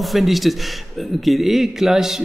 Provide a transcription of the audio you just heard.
Aufwendig, das geht eh gleich.